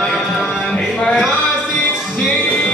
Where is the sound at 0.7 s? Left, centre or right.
Centre.